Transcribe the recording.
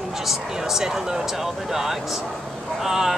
And just, you know, said hello to all the dogs.